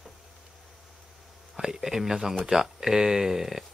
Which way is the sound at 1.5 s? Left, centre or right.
Centre.